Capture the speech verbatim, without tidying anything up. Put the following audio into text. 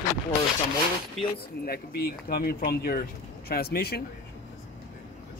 For some oil spills, and that could be coming from your transmission.